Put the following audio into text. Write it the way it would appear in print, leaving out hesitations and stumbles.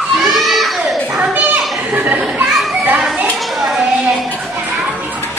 ダメダメこれ。